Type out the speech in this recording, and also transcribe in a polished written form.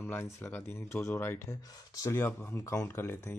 हम लाइन से लगा दिए हैं जो जो राइट है। तो चलिए अब हम काउंट कर लेते हैं।